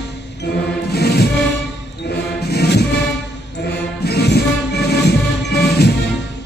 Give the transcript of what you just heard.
(no speech)